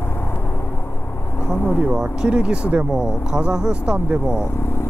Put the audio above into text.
カムリはキルギスでもカザフスタンでも。